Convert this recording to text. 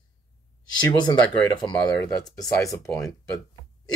She wasn't that great of a mother, that's besides the point, but